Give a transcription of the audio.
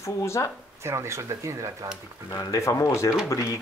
Fusa. C'erano dei soldatini dell'Atlantic. Le famose rubriche.